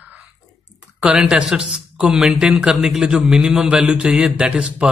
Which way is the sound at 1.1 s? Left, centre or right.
Centre.